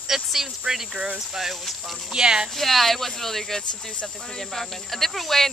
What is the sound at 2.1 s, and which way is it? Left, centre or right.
Speech, right.